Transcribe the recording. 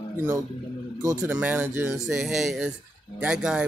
You know, go to the manager and say, hey, is that guy